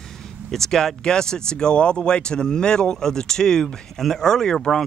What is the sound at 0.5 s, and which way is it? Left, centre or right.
Speech, centre.